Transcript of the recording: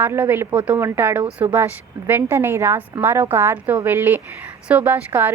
కారులో వెళ్ళిపోతూ ఉంటాడు సుభాష్. వెంటనే రాజ్ మరో కారుతో వెళ్ళి సుభాష్ కారు.